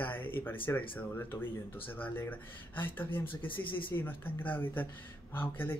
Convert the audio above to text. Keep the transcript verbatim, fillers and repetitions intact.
Cae y pareciera que se dobla el tobillo, entonces va Allegra, ah, está bien, no sé qué, sí, sí, sí, no es tan grave y tal, wow, qué alegría.